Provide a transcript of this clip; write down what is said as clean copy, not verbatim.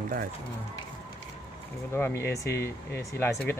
ได้ รู้ว่ามี AC line switch.